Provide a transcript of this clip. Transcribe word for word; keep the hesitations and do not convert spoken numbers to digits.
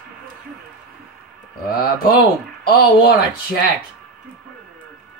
Uh, boom! Oh, what a check!